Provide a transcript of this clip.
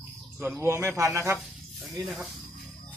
ส่วนวัวแม่พันธุ์นะครับตรงนี้นะครับ